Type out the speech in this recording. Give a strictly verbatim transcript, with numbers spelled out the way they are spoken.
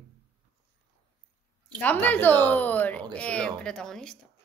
Dumbledore, Oh, qué el chulo. Protagonista.